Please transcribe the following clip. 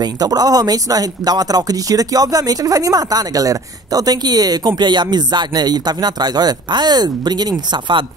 Então provavelmente se nós dar uma troca de tiro aqui, obviamente ele vai me matar, né, galera? Então tem que cumprir aí a amizade, né? E ele tá vindo atrás, olha. Ah, brinquedinho safado.